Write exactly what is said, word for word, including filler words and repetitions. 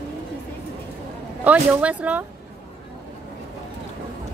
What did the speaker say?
Oh ya wes lo.